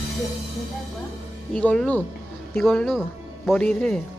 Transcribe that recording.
이걸로 머리를.